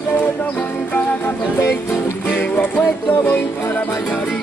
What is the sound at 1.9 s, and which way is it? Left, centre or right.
Music, left.